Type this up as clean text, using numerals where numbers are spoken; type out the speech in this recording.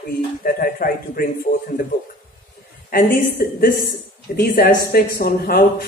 That I try to bring forth in the book. And these aspects on how